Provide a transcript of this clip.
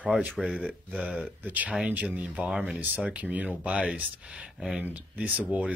Approach where the change in the environment is so communal based, and this award.